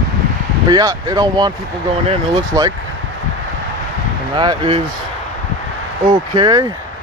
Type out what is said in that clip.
But yeah, they don't want people going in, it looks like. And that is okay.